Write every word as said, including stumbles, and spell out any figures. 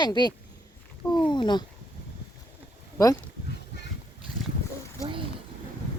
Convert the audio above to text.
งพี่ โอ้เนาะ เบิ้ง